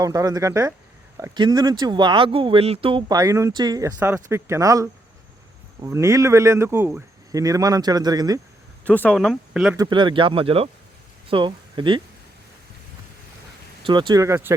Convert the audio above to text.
ఉంటారు. ఎందుకంటే కింది నుంచి వాగు వెళ్తూ పైనుంచి ఎస్ఆర్ఎస్పి కెనాల్ నీళ్లు వెళ్ళేందుకు ఈ నిర్మాణం చేయడం జరిగింది. చూస్తూ ఉన్నాం pillar to pillar gap మధ్యలో. సో ఇది చూడొచ్చు, ఇక్కడ.